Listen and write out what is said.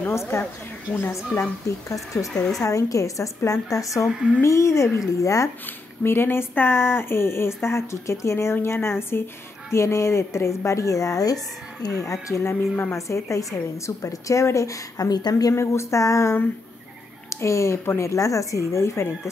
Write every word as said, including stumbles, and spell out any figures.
Conozca unas planticas que ustedes saben que estas plantas son mi debilidad. Miren esta, eh, estas aquí que tiene doña Nancy, tiene de tres variedades eh, aquí en la misma maceta y se ven súper chévere. A mí también me gusta eh, ponerlas así de diferentes.